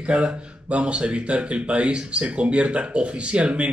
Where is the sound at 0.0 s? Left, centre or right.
Right.